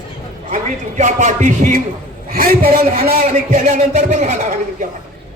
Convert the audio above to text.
आम्ही तुमच्या पाठीशी हायपर्यंत राहणार आणि गेल्यानंतर पण राहणार आम्ही तुमच्या पाठीशी.